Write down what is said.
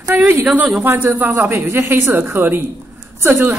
那液体当中，你会发现这张照片有一些黑色的颗粒，这就是。